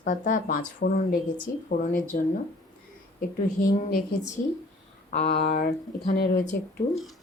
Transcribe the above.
পাতা, 5 ফোড়ন রেখেছি ফোড়নের জন্য, একটু হিং রেখেছি, আর এখানে রয়েছে একটু।